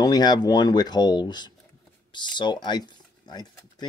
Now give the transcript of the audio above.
Only have one with holes, so I think.